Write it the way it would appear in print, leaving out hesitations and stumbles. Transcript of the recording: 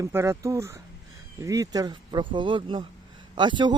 Температур, вітер, прохолодно. А сьогодні.